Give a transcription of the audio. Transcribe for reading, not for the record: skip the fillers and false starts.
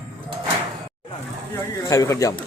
ใครเป็นคนยำ?